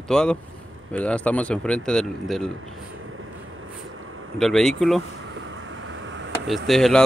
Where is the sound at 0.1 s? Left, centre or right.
Centre.